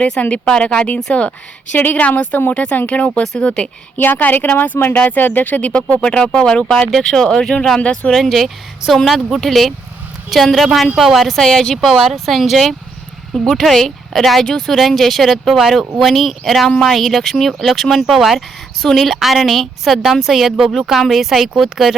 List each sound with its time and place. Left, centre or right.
0.2 s speech: left
3.9 s speech: left; by 8.1 s centre
8.1 s a woman's voice: centre
11.8 s a woman's voice: centre